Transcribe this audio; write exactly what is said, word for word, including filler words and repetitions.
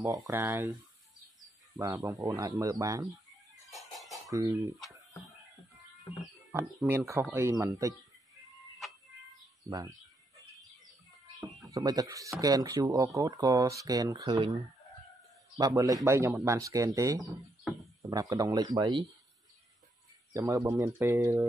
បកក្រៅបាទបងប្អូនអាចមើលបានគឺអត់មានខុសអីបន្តិចបាទសូម្បីតែ scan Q R code ក៏ scan ឃើញបាទបើលេខបីខ្ញុំមិនបាន scan ទេសម្រាប់កដុងលេខបីចាំមើលបើមានពេល។